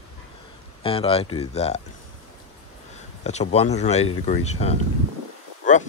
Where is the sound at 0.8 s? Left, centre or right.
Centre.